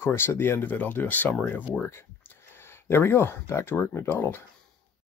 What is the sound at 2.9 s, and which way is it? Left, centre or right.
Speech, left.